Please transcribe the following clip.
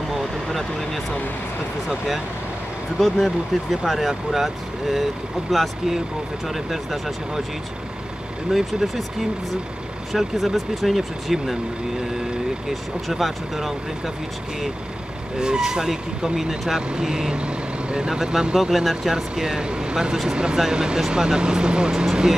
Bo temperatury nie są zbyt wysokie. Wygodne buty, dwie pary akurat, odblaski, bo wieczorem też zdarza się chodzić. No i przede wszystkim wszelkie zabezpieczenie przed zimnem, jakieś ogrzewacze do rąk, rękawiczki, szaliki, kominy, czapki. Nawet mam gogle narciarskie i bardzo się sprawdzają, jak deszcz pada prosto w oczy, czy wieje.